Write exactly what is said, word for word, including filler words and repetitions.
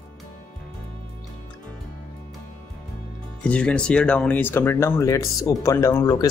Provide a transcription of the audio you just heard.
As you can see here, downloading is complete now. Let's open download location.